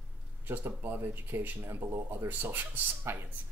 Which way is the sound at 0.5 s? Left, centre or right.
Right.